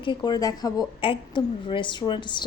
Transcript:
করে দেখাবো একদম রেস্টুরেন্ট।